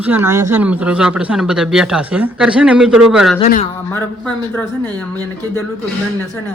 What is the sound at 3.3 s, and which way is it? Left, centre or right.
Speech, centre.